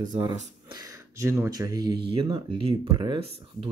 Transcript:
Зараз жіноча гігієна, Лібрес.